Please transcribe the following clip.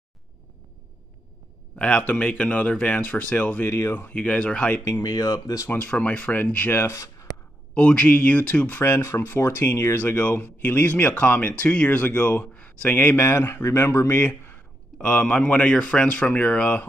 I have to make another Vans for sale video. You guys are hyping me up. This one's from my friend Jeff, OG YouTube friend from 14 years ago. He leaves me a comment 2 years ago saying, hey man, remember me? I'm one of your friends from your